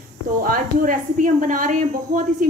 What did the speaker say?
तो आज जो रेसिपी हम बना रहे हैं बहुत ही।